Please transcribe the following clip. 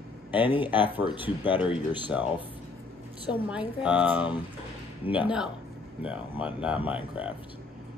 Any effort to better yourself. So Minecraft? No. No. No, not Minecraft.